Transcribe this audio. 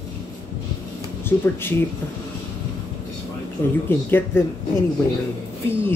Super cheap, and you can get them anywhere.